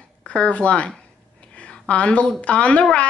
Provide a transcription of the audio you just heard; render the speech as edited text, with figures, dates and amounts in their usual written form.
Curved line. On the right.